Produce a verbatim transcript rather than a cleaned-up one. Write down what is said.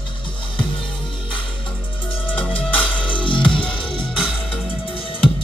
(no speech)